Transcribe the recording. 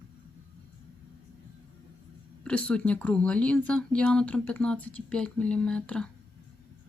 Присутня кругла лінза діаметром 15,5 мм.